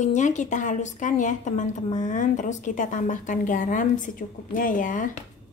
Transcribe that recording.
Kita haluskan ya teman-teman, terus kita tambahkan garam secukupnya ya.